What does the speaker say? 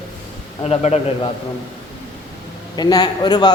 അവിടെ ഇവിടെ ഉണ്ട് ഒരു ബാത്റൂം. പിന്നെ ഒരു.